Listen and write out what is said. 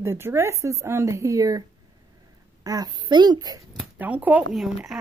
The dresses under here, I think, don't quote me on it, I